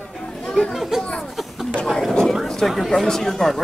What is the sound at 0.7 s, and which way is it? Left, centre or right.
Speech, centre.